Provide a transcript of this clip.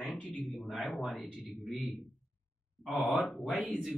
90 degree हुन आयो 180 degree. Or y is.